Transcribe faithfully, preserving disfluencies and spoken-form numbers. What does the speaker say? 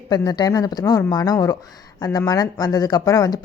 இப்போ இந்த டைமில் வந்து பார்த்திங்கன்னா ஒரு மணம் வரும். அந்த மணம் வந்ததுக்கப்புறம் வந்து.